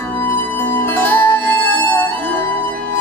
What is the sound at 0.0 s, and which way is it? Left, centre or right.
Music, left.